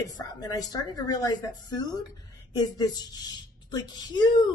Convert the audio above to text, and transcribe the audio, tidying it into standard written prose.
From. And I started to realize that food is this like huge.